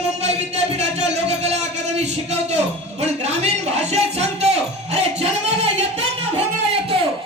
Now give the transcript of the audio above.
मुंबई विद्यापीठाच्या लोककला अकादमी शिकवतो, पण ग्रामीण भाषेत सांगतो. अरे, जन्माला येताना भोंगळा येतो.